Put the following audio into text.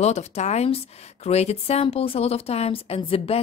Lot of times, created samples a lot of times, and the best.